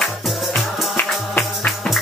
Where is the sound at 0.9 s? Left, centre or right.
Left.